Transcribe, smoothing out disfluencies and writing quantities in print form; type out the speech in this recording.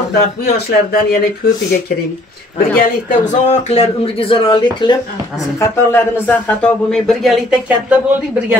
Bu yoshlardan yana ko'piga kiring. Birgalikda uzoq yillar umrguzaronlik qilib, qatorlarimizdan xato bo'lmay, birgalikda katta bo'ldik, birga.